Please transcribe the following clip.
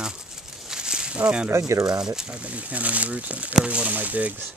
Oh, I can get around it. I've been encountering roots in every one of my digs.